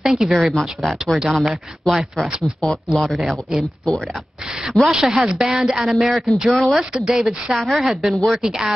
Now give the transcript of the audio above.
Thank you very much for that, Tori Dunham there, live for us from Fort Lauderdale in Florida. Russia has banned an American journalist. David Satter had been working